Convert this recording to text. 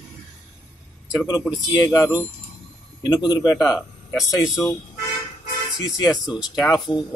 Chilakalapudi CI గారు, ఇనకుదురుపేట SIs, CCS staff.